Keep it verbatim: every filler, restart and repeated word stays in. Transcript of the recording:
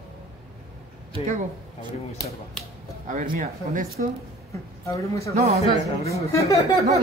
Sí, ¿Qué hago? Abrí muy cerdo. A ver, mira, con esto. Abrí muy cerdo. No, o sea, Abrí muy cerdo. No.